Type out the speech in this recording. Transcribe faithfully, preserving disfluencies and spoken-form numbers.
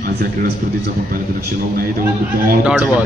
आज या क्रीडा स्पर्धेचं आपण पाहिलं तर लक्ष लावून आहे. Ball. Dot ball.